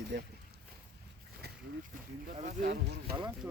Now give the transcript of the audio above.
দেখো।